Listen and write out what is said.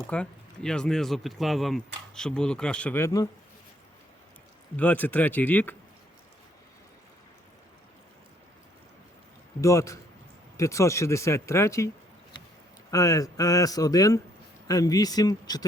Я знизу підклав вам, щоб було краще видно. 23 рік. DOT 563 AS1 М8.